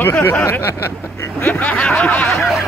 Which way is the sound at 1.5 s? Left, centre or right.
Left.